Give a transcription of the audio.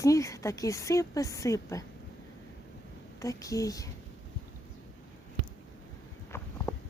Сніг такий сипе-сипе. Такий.